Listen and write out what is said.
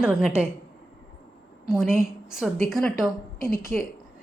ഇറങ്ങട്ടെ മോനെ, ശ്രദ്ധിക്കണം കേട്ടോ. എനിക്ക്.